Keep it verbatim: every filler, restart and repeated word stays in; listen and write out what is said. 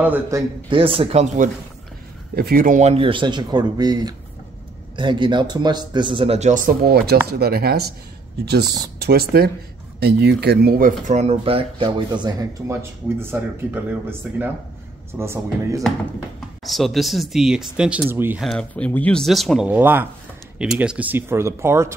Another thing, this, it comes with, if you don't want your extension cord to be hanging out too much, this is an adjustable adjuster that it has. You just twist it and you can move it front or back. That way it doesn't hang too much. We decided to keep it a little bit sticking out, so that's how we're gonna use it. So this is the extensions we have, and we use this one a lot. If you guys can see, for the power.